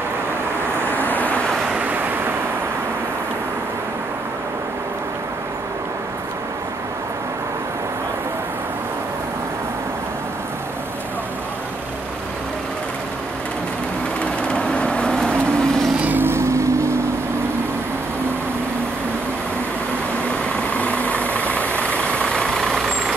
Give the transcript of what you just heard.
(no speech)